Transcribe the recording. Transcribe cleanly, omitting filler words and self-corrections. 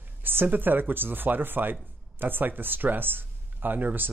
Sympathetic, which is the flight or fight, that's like the stress nervous system.